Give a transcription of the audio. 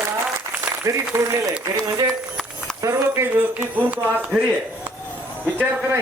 घरी सोडलेलं आहे. घरी म्हणजे सर्व काही व्यवस्थित होऊन तो आज घरी आहे. विचार करा.